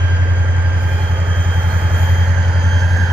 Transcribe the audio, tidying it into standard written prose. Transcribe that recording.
(no speech)